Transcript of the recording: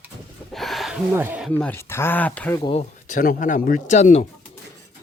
한 마리 한 마리 다 팔고 저놈 하나 물짠 놈.